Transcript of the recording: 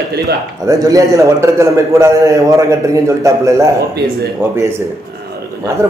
தெளிவா அதான் சொல்லியாச்சுல, ஒற்றை தலைமை கூடாது, ஓரம் கட்டுறீங்கன்னு சொல்லிட்டாப்புல. ஓபிஎஸ். ஓபிஎஸ். மதுரை.